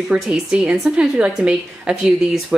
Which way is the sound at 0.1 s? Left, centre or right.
Centre.